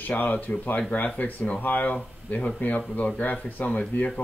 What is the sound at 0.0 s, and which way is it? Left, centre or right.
Speech, left.